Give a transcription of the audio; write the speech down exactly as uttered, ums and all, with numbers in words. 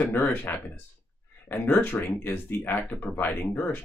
To nourish happiness. And nurturing is the act of providing nourishment.